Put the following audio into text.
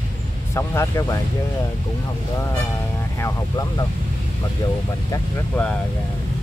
Sống hết các bạn chứ cũng không có hao hụt lắm đâu. Mặc dù mình cắt rất là.